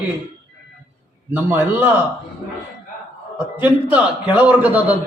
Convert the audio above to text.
ನಮ್ಮ ಎಲ್ಲ ಅತ್ಯಂತ ಕೆಳವರ್ಗದಾದಂಥ.